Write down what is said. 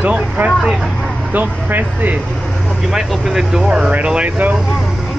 Don't press it. Don't press it. You might open the door, right, Elizo?